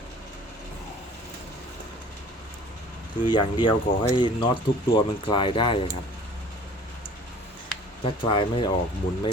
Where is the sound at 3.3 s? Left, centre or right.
Centre.